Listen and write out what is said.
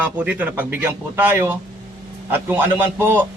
Po dito na pagbigyan po tayo. At kung ano man po.